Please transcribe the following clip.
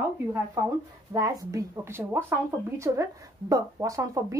You have found as B. Okay, so what sound for B, children? B. What sound for B?